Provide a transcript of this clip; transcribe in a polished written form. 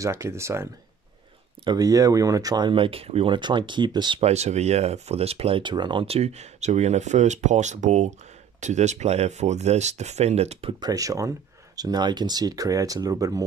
Exactly the same. Over here, we want to try and keep the space over here for this player to run onto. So we're going to first pass the ball to this player for this defender to put pressure on. So now you can see it creates a little bit more.